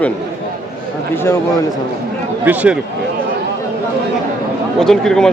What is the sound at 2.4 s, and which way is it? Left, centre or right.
Speech, centre.